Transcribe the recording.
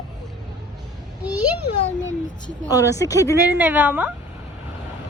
Gireyim mi onun içine? Orası kedilerin evi ama.